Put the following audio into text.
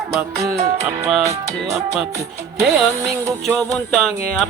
아파트, 아파트, 아파트. 대한민국 좁은 땅에.